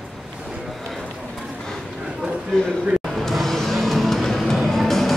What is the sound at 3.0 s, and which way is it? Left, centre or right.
Music, centre.